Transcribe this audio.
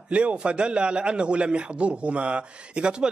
Leo fadalla ala annahu lam yahdhurhuma ikatupa.